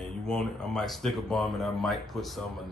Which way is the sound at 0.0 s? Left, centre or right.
Centre.